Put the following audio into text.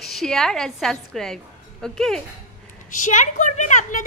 Share আর subscribe. ওকে, share করবেন আপনাদের।